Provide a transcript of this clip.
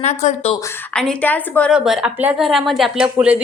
करतो आणि त्याचबरोबर आपल्या घरामध्ये आपल्या कुलदेवी.